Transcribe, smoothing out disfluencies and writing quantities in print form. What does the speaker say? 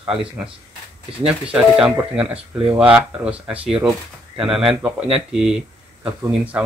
Sekali sih Mas. Biasanya bisa dicampur dengan es blewah, terus es sirup dan lain-lain, pokoknya digabungin